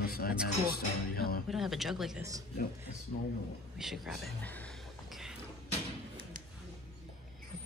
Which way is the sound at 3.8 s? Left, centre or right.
Centre.